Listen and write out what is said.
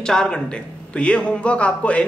4 घंटे। तो ये होमवर्क आपको।